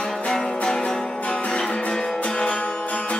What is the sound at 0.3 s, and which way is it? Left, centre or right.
Music, centre.